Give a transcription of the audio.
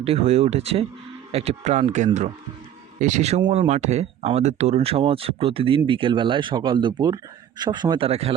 হয়ে উঠেছে একটি প্রাণকেন্দ্র। এই শিশুমঙ্গল মাঠে আমাদের তরুণ সমাজ প্রতিদিন বিকেলবেলায়, সকাল দুপুর সবসময় তারা খেলা।